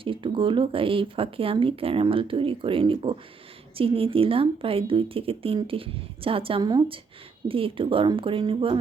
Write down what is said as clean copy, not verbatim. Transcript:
একটু গলুক, আর এই ফাঁকে আমি ক্যারামেল তৈরি করে নিব। চিনি দিলাম প্রায় 2 থেকে 3টি চা চামচ দিয়ে একটু গরম করে নিব।